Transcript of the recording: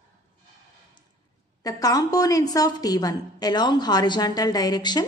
The components of T1 along horizontal direction.